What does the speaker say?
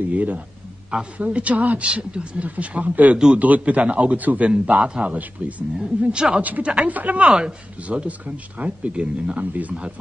Jeder. Affe? George, du hast mir doch versprochen. Du, drück bitte ein Auge zu, wenn Barthaare sprießen, ja? George, bitte ein für alle Mal. Du solltest keinen Streit beginnen in Anwesenheit von